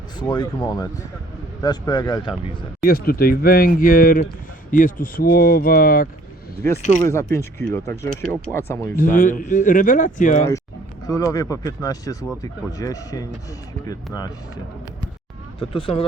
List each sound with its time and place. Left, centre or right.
0.2 s speech: centre
2.8 s speech: left
7.0 s speech: centre
9.0 s a man's voice: left
11.0 s speech: centre
15.5 s a man's voice: left